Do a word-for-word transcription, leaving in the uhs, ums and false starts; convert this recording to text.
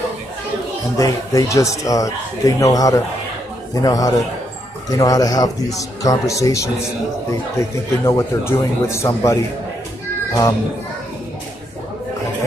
And they, they just, uh, they know how to, they know how to, they know how to have these conversations. They, they think they know what they're doing with somebody. Um,